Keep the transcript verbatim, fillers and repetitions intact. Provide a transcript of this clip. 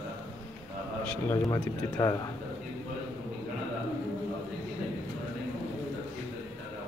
ماشاءالله جومات افتتاح ده.